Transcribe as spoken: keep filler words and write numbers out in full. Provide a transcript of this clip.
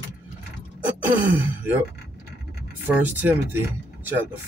Yep. First Timothy chapter